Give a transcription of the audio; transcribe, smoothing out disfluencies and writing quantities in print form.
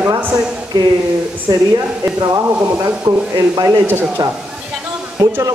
Clase que sería el trabajo como tal con el baile de cha-cha-cha. Muchos lo